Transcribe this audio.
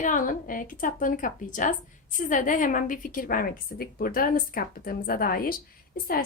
Ela'nın kitaplarını kaplayacağız. Sizlere de hemen bir fikir vermek istedik burada nasıl kapladığımıza dair. İsterseniz